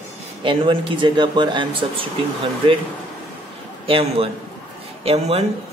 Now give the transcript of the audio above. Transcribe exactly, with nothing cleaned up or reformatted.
N one की जगह पर I am substituting hundred M one M one.